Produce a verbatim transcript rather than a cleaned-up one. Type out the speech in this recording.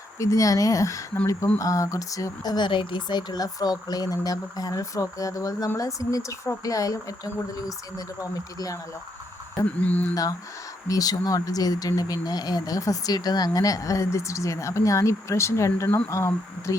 ഇത് ഞാൻ നമ്മളിപ്പം കുറച്ച് വെറൈറ്റീസ് ആയിട്ടുള്ള ഫ്രോക്കുകൾ ചെയ്യുന്നുണ്ട്. അപ്പോൾ പാനൽ ഫ്രോക്ക്, അതുപോലെ നമ്മൾ സിഗ്നേച്ചർ ഫ്രോക്കിലായാലും ഏറ്റവും കൂടുതൽ യൂസ് ചെയ്യുന്നത് റോ മെറ്റീരിയൽ ആണല്ലോ. എന്താ മീഷോന്ന് ഓർഡർ ചെയ്തിട്ടുണ്ട്. പിന്നെ ഏതൊക്കെ ഫസ്റ്റ് കിട്ടുന്നത് അങ്ങനെ ഇത് വെച്ചിട്ട് ചെയ്തത്. അപ്പം ഞാൻ ഇപ്രാവശ്യം രണ്ടെണ്ണം ത്രീ.